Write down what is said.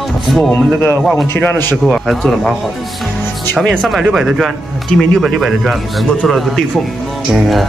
不过我们这个挖孔贴砖的时候啊，还是做的蛮好的。墙面300、600的砖，地面600、600的砖，能够做到一个对缝。